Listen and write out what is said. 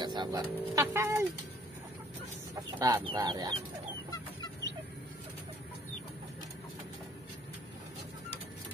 Sabar. Ntar ya.